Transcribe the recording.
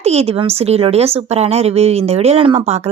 கார்த்திகை தீபம் சீரியலுடைய சூப்பரான ரிவ்யூ இந்த வீடியோவில் நம்ம பார்க்கலாம்.